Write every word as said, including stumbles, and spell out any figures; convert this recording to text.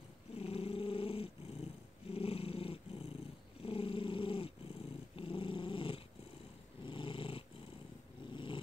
(no speech)